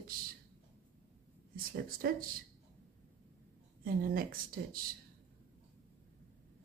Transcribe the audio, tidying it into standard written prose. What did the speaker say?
A slip stitch and the next stitch.